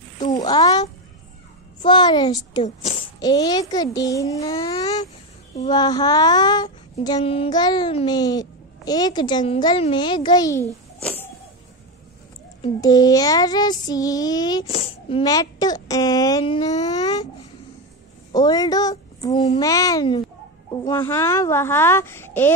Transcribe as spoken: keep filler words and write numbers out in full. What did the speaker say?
To a forest. एक दिन वह जंगल में एक जंगल में गई। There she met an old woman. वहाँ वह एक।